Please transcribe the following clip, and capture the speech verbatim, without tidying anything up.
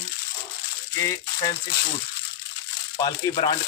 के fancy suit पालकी brand.